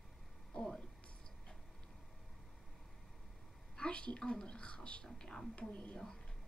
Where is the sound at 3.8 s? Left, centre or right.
Left.